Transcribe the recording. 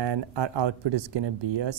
And our output is going to be a